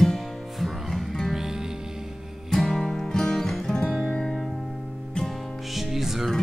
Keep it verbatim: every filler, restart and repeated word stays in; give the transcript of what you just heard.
from me. She's a